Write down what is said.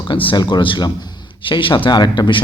Token sell করেছিলাম। সেই সাথে আরেকটা বিষয়।